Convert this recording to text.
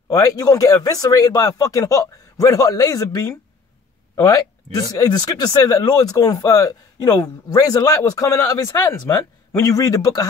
All right? You're going to get eviscerated by a fucking hot, red hot laser beam. All right? Yeah. The scripture says that Lord's going, you know, rays of light was coming out of his hands, man. When you read the book of